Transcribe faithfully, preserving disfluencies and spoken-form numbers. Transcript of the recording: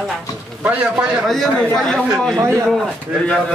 Paya, paya. Paya, paya.